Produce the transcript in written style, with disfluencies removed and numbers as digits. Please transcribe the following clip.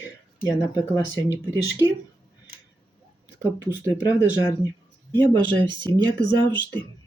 Я напекла сьогодні пиріжки з капустою, правда, жарні. Я бажаю всім, як завжди,